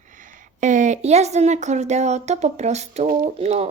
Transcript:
Jazda na Cordeo to po prostu, no,